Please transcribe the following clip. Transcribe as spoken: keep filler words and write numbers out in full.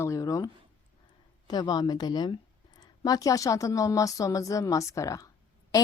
Alıyorum. Devam edelim. Makyaj çantanın olmazsa olmazı maskara.